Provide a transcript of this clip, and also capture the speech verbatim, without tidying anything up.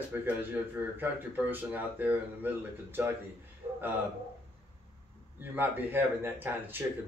Because if you're a country person out there in the middle of Kentucky, uh, you might be having that kind of chicken.